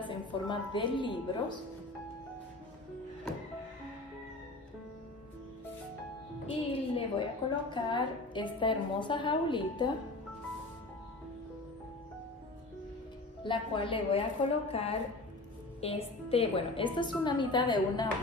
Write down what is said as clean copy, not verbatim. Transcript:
En forma de libros. Y le voy a colocar esta hermosa jaulita, la cual le voy a colocar esto es una mitad de una